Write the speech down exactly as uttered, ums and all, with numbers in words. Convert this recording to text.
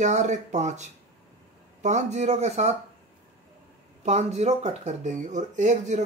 चार एक पाँच, पाँच जीरो के साथ पाँच जीरो कट कर देंगे और एक जीरो।